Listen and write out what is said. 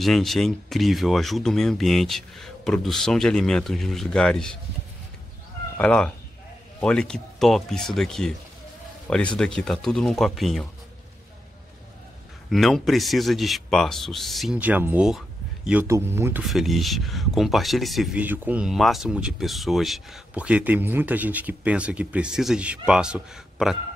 Gente, é incrível, ajuda o meio ambiente, produção de alimentos nos lugares. Olha lá, olha que top isso daqui. Olha isso daqui, tá tudo num copinho. Não precisa de espaço, sim de amor. E eu tô muito feliz. Compartilhe esse vídeo com o máximo de pessoas, porque tem muita gente que pensa que precisa de espaço para